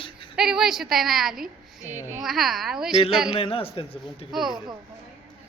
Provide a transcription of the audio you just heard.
तरी वैशुताई नाही आली. हा. वैशुताई ते लग्न आहे ना आज त्यांचं, पण तिकडे गेले. हो. हो.